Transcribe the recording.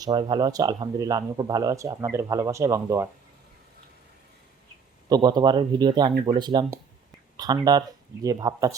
সবাই ভালো আছে। আলহামদুলিল্লাহ, আমিও খুব ভালো আছি আপনাদের ভালোবাসা এবং দোয়া। তো গতবারের ভিডিওতে আমি বলেছিলাম ঠান্ডার যে ভাবটা।